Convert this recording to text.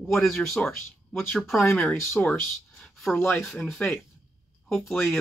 What is your source? What's your primary source for life and faith? Hopefully